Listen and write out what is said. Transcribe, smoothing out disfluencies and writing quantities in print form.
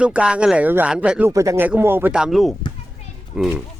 ตรงกลางกันแหละหันไปลูกไปทางไหนก็มองไปตามลูก